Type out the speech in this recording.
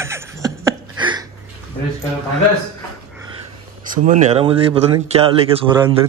Brush करो पारस। समझ नहीं आ रहा मुझे, ये पता नहीं क्या लेके सो रहा है अंदर।